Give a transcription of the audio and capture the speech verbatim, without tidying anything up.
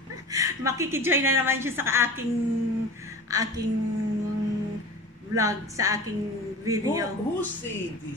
Makikijoin na naman siya sa aking aking vlog, sa aking video. Who, who say this?